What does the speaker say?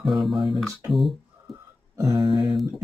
Equal minus 2 and.